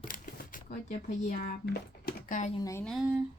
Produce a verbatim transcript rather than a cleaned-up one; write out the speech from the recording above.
ก็จะพยายามปากกาอยู่ไหนนะ